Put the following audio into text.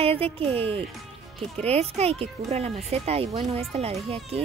Es de que crezca y que cubra la maceta. Y bueno, esta la dejé aquí.